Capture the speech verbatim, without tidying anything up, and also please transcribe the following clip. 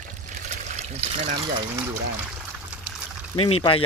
แม่น้ำใหญ่ยังอยู่ได้นะ ไม่มีปลาใหญ่